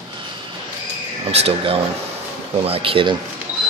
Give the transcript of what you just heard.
I'm still going. Who am I kidding?